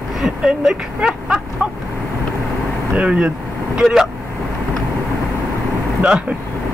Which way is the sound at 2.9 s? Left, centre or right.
Right.